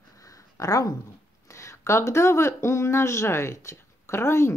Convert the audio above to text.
Равно. Когда вы умножаете крайний